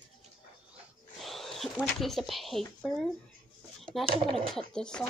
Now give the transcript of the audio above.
One piece of paper. Now I'm going to cut this off.